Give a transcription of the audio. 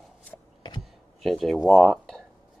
J.J. Watt.